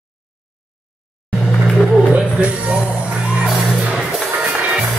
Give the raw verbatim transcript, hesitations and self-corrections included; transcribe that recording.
Wednesday ball.